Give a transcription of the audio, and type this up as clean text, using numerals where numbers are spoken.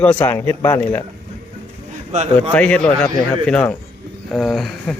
ก็สั่งเฮ็ดบ้านนี่แหละ เปิดไฟเฮ็ดรถครับนี่ครับพี่น้อง